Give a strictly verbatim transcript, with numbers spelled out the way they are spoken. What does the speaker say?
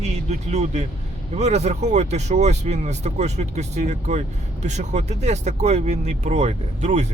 Йдуть люди. І ви розраховуєте, що ось він з такою швидкістю, якою пішохід іде, з такою він і пройде. Друзі,